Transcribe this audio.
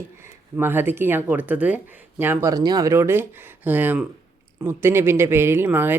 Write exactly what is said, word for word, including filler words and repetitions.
മഹദിക്ക് ഞാൻ കൊടുത്തത്. ഞാൻ പറഞ്ഞു അവരോട്, മുത്തുനബിന്റെ പേരിൽ മഹ.